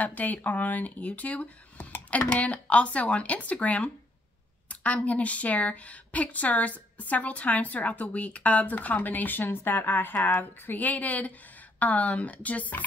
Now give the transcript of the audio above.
Update on YouTube. And then also on Instagram, I'm going to share pictures several times throughout the week of the combinations that I have created, just